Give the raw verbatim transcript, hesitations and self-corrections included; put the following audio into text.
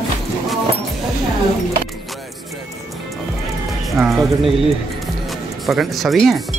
हाँ। पकड़ने के लिए। पकड़ सभी हैं।